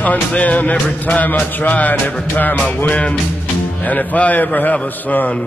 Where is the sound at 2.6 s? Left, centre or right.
Left.